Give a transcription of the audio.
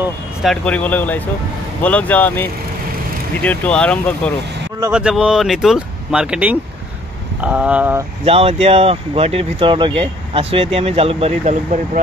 Start কৰিবলৈ ওলাইছোঁ। ব'লক যাওঁ, আমি ভিডিঅ'টো আৰম্ভ কৰোঁ। মোৰ লগত যাব নিতুল, মাৰ্কেটিং। যাওঁ এতিয়া গুৱাহাটীৰ ভিতৰলৈকে। আছোঁ এতিয়া আমি জালুকবাৰীৰ পৰা।